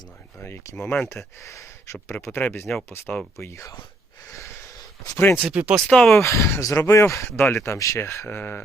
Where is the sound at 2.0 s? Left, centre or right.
Left.